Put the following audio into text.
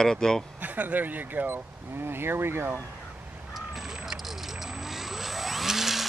It though. There you go. And here we go.